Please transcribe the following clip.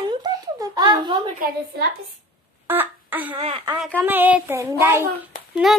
Não tá tudo aqui. Ah, vamos brincar desse lápis? Calma aí, tá. Me dá aí. Não.